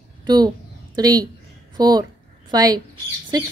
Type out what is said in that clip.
2 3 4 5 6.